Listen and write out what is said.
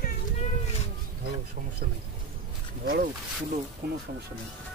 ধরো, সমস্যা নেই, ধরো তুলো, কোনো সমস্যা নেই।